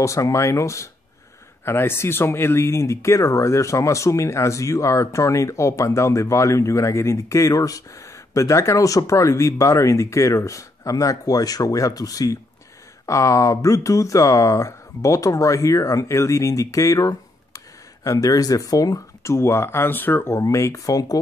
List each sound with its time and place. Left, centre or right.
0.0 s speech: left
1.6 s speech: left
19.2 s speech: left
20.3 s speech: left